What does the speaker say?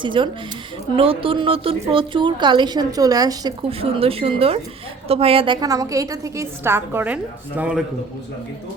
Season, নতুন নতুন প্রচুর কালেকশন চলে আসছে, খুব সুন্দর সুন্দর। তো ভাইয়া দেখান আমাকে, এইটা থেকেই স্টার্ট করেন। আসসালামু আলাইকুম।